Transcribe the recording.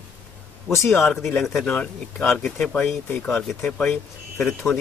اسے آرک دی لینتھ دے نال اک آرک ایتھے پائی تے اک آرک ایتھے پائی، فیر ایتھوں دی۔